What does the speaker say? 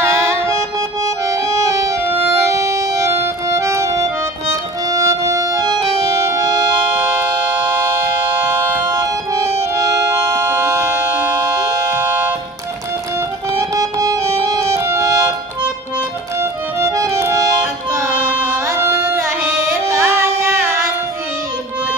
कहत रहे खलासी।